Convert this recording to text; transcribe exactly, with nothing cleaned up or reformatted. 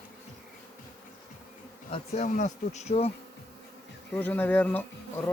А це у нас тут що? Тоже, мабуть,